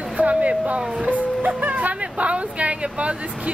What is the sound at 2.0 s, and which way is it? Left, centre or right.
Speech, right.